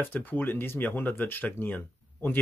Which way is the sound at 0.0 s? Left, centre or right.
Left.